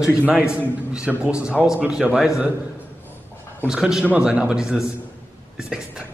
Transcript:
Natürlich nice und ich habe ein großes Haus, glücklicherweise. Und es könnte schlimmer sein, aber dieses ist extra.